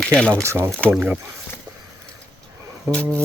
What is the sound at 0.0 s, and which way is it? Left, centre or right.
Speech, centre.